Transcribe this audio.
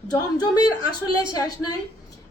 জমজমের আসলে শেষ নাই।